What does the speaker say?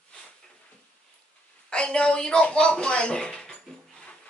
I know you don't want one.